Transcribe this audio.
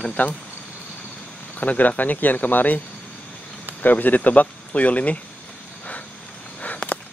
Kencang karena gerakannya kian kemari, gak bisa ditebak tuyul ini.